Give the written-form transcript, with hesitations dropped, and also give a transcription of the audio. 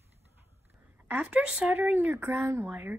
After soldering your ground wire,